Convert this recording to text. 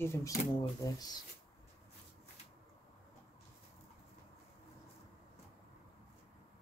Give him some more of this.